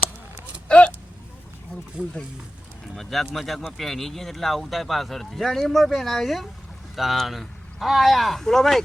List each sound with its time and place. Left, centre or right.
0.7 s a sound: centre
2.0 s speech: centre
2.9 s speech: centre